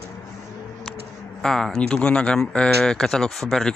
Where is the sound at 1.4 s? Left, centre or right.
Centre.